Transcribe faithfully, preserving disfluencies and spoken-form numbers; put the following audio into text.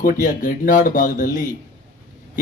ಕೋಟೆಯ ಗಡಿನಾಡು ಭಾಗದಲ್ಲಿ.